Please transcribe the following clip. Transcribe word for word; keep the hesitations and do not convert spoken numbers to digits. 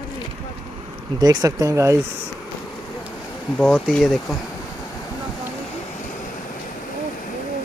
देख सकते हैं गाइस, बहुत ही ये देखो।